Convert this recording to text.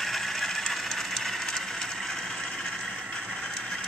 (no speech)